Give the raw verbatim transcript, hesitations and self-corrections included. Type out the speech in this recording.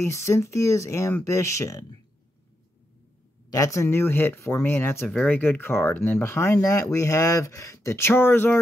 Cynthia's Ambition. That's a new hit for me, and that's a very good card. And then behind that, we have the Charizard.